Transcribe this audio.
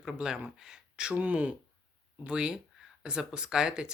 Проблеми. Чому ви запускаєте